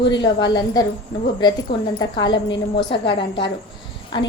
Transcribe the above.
ఊరిలో వాళ్ళందరూ నువ్వు బ్రతికి ఉన్నంత కాలం నిన్ను మోసగాడంటారు అని.